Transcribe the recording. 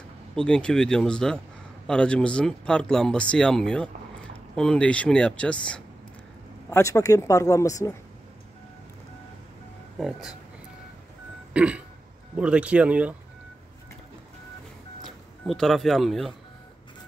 Bugünkü videomuzda aracımızın park lambası yanmıyor. Onun değişimini yapacağız. Aç bakayım park lambasını. Evet. Buradaki yanıyor. Bu taraf yanmıyor.